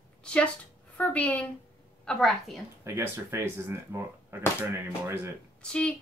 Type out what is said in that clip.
Just for being a Baratheon. I guess her face isn't more a concern anymore, is it? She